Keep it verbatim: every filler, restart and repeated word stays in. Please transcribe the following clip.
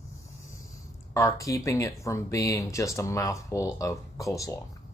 are keeping it from being just a mouthful of coleslaw.